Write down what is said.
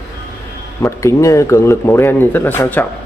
Mặt kính cường lực màu đen thì rất là sang trọng.